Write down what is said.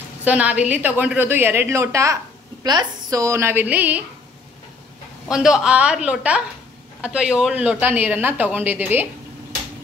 So ನಾವಿಲ್ಲಿ ತಗೊಂಡಿರೋದು 2 ಲೋಟ ಪ್ಲಸ್, ಸೊ ನಾವಿಲ್ಲಿ ಒಂದು 6 ಲೋಟ ಅಥವಾ 7 ಲೋಟ ನೀರನ್ನು ತಗೊಂಡಿದ್ದೀವಿ.